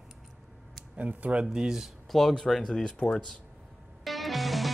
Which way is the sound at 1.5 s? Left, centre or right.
Centre.